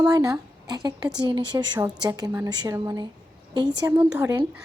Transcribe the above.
সময় না এক একটা জিনিসের শখ জাগে মানুষের মনে। এই যেমন ধরেন।